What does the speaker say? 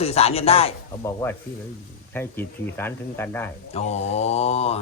สื่อสารกันได้ เขาบอกว่าที่ใช้จิตสื่อสารถึงกันได้ โอ้